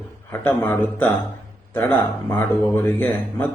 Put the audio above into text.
ಹಠ ಮಾಡುತ್ತಾ ತಡ ಮಾಡುವವರಿಗೆ.